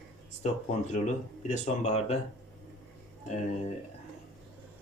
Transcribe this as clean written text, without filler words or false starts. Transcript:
Stok kontrolü. Bir de sonbaharda.